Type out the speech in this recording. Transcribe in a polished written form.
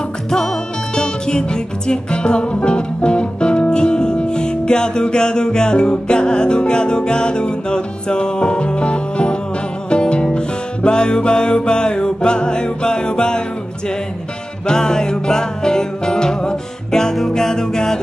Kto, kto, kiedy, gdzie, kto. I gadu, gadu, gadu, gadu, gadu, gadu nocą. Baju, baju, baju, baju, baju, baju w dzień. Baju, baju, gadu, gadu, gadu.